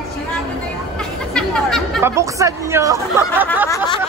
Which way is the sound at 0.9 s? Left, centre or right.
Centre.